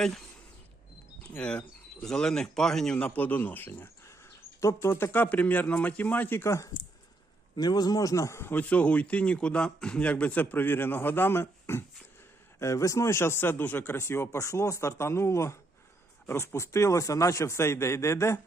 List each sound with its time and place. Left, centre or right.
1.4 s speech: centre
3.2 s a man's voice: left
7.5 s speech: left
8.4 s speech: left
8.6 s a man's voice: left
13.9 s speech: left